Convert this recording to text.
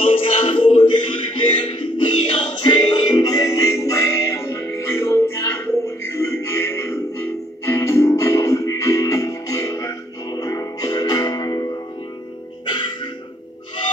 Long time before we do it again. We don't change, well, be a long time before we do it again.